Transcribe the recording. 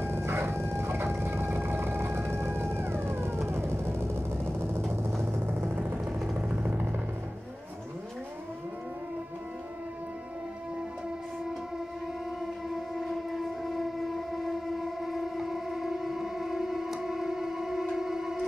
(no speech)